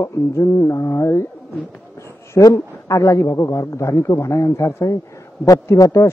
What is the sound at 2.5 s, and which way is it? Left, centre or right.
A man's voice, left.